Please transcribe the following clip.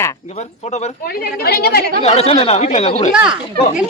இங்க பாரு, போட்டோ பாரு. இங்க அப்படியே சேர்ந்து நான் வீட்ல எங்க கூப்பிடு.